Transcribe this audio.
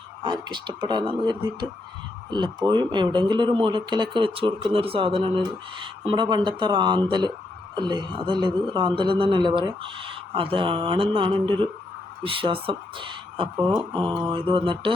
ആർക്കിഷ്ടപ്പെടാനാന്ന് കരുതിയിട്ട് വല്ലപ്പോഴും എവിടെയെങ്കിലും ഒരു മൂലക്കലൊക്കെ വെച്ച് കൊടുക്കുന്നൊരു സാധനമാണ് നമ്മുടെ പണ്ടത്തെ റാന്തൽ അല്ലേ? അതല്ലേ ഇത് റാന്തൽ എന്ന് തന്നെയല്ലേ പറയുക? അതാണെന്നാണ് എന്റെ ഒരു വിശ്വാസം. അപ്പോൾ ഇത് വന്നിട്ട്.